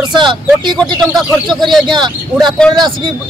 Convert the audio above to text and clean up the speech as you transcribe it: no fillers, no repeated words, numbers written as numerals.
ବର୍ଷା କୋଟି କୋଟି ଟଙ୍କା ଖର୍ଚ୍ଚ କରି ଆଜ୍ଞା ଉଡ଼ାକଳରେ ଆସିକି।